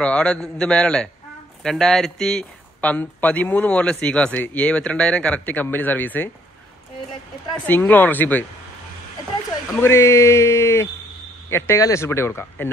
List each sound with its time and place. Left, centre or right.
0.0 s a man's voice: centre
7.5 s speech: centre
9.7 s speech: centre